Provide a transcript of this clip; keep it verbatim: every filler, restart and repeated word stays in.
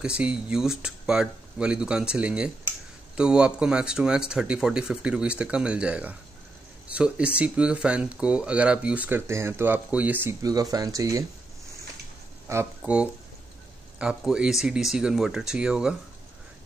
किसी used part वाली दुकान से लेंगे तो वो आपको max to max thirty forty fifty rupees तक का मिल जाएगा। सो, इस C P U के फ़ैन को अगर आप यूज़ करते हैं तो आपको ये C P U का फ़ैन चाहिए, आपको आपको ए C D C converter चाहिए होगा।